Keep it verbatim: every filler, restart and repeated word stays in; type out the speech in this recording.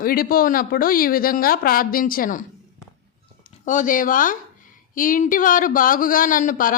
విడిపోవునప్పుడు ఈ విధంగా ప్రార్థించెను. ఓ దేవా, ఈ ఇంటివారు బాగుగా నన్ను పరా.